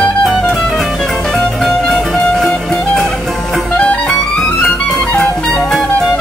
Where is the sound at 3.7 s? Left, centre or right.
Centre.